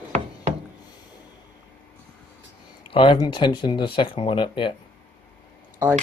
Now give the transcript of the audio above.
I haven't tensioned the second one up yet. I.